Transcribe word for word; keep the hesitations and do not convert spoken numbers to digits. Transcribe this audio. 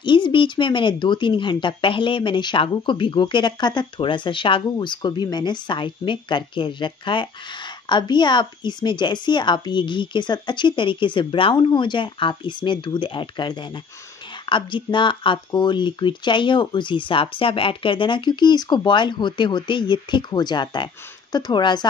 इस बीच में मैंने दो तीन घंटा पहले मैंने सागू को भिगो के रखा था, थोड़ा सा सागू उसको भी मैंने साइड में करके रखा है। अभी आप इसमें जैसे आप ये घी के साथ अच्छे तरीके से ब्राउन हो जाए, आप इसमें दूध ऐड कर देना। अब जितना आपको लिक्विड चाहिए हो उस हिसाब से आप ऐड कर देना, क्योंकि इसको बॉयल होते होते ये थिक हो जाता है। तो थोड़ा सा।